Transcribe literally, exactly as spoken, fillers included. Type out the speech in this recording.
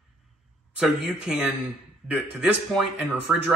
So you can do it to this point and refrigerate.